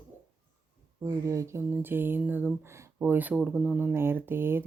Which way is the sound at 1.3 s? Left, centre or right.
Right.